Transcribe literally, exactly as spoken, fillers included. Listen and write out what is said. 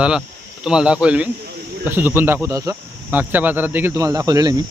झाला तर तुम्हाला दाखवेल मी कसं झोपून दाखवतो असं. मागच्या बाजारात देखील तुम्हाला दाखवलेलं आहे मी.